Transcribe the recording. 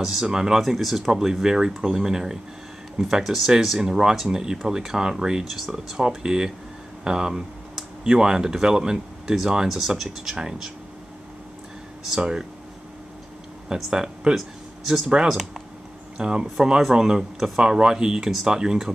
This at the moment. I think this is probably very preliminary. In fact, it says in the writing that you probably can't read just at the top here, UI under development, designs are subject to change. So that's that. But it's just a browser. From over on the far right here, you can start your